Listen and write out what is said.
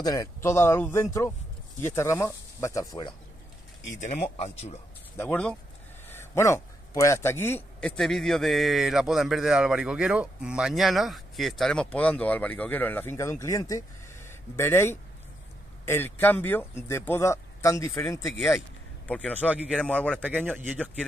Tener toda la luz dentro y esta rama va a estar fuera. Y tenemos anchura, ¿de acuerdo? Bueno, pues hasta aquí este vídeo de la poda en verde del albaricoquero. Mañana, que estaremos podando albaricoquero en la finca de un cliente, veréis el cambio de poda tan diferente que hay. Porque nosotros aquí queremos árboles pequeños y ellos quieren